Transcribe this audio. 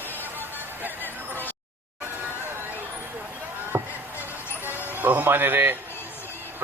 ബഹുമാന്യരെ.